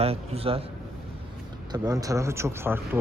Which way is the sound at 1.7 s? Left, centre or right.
Centre.